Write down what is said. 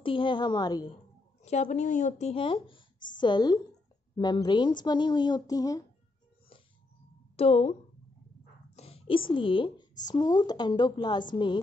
होती है हमारी, क्या बनी हुई होती है? सेल मेम्ब्रेन्स बनी हुई होती हैं। तो इसलिए स्मूथ एंडोप्लाज्मिक।